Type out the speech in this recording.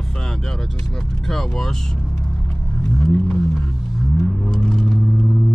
Find out, I just left the car wash.